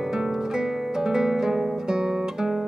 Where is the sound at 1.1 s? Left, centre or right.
Centre.